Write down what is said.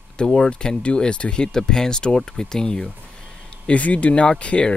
the world can do is to hit the pain stored within you. If you do not care,